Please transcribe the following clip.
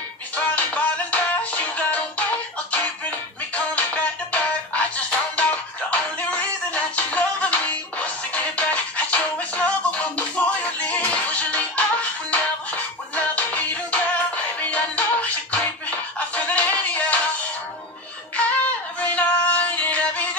Be falling, falling fast. You got a way of keeping me coming back to back. I just found out the only reason that you loving me was to get back at your ex-lover. But before you leave, usually I would never even care. Baby, I know you're creeping. I feel it in the air. Every night and every